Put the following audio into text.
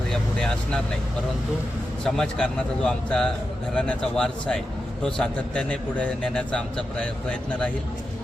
यापुढे असणार नाही, परंतु समाजकारणाचा जो आमचा घराण्याचा वारसा आहे तो सातत्याने पुढे नेण्याचा आमचा प्रयत्न राहील.